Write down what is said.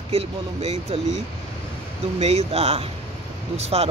Aquele monumento ali do meio dos faróis.